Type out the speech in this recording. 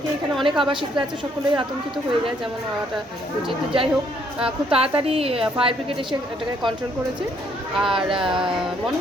এখানে অনেক আবাসিকরা আছে, সকলেই আতঙ্কিত হয়ে যায়, যেমন হওয়াটা উচিত। তো যাই হোক, খুব তাড়াতাড়ি ফায়ার ব্রিগেড এসে এটাকে কন্ট্রোল করেছে। আর মনে